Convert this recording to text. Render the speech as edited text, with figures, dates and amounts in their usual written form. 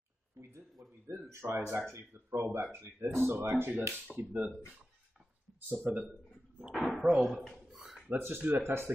What we didn't try is actually if the probe actually hits. So actually, let's keep the, so for the probe, let's just do that test.